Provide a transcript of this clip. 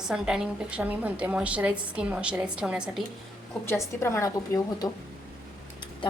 सन टॅनिंगपेक्षा मी म्हणते moisturise, skin moisturise ठेवण्यासाठी खूप जास्ती प्रमाणात उपयोग होतो.